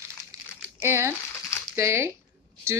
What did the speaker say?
And they do